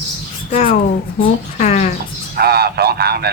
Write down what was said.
965 สองหางนั่น